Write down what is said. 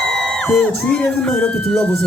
그 주위를 한번 이렇게 둘러보세요.